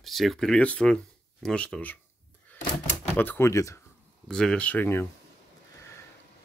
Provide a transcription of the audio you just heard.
Всех приветствую. Ну что ж, подходит к завершению.